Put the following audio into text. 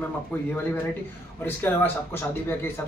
Ma'am आपको ये वाली वैरायटी। और इसके अलावा आपको शादी ब्याह के हिसाब।